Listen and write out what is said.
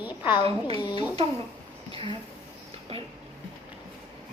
เผาผี ถูกต้องลูกครับต่อไป